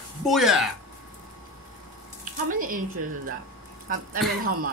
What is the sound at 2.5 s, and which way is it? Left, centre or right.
Speech, centre.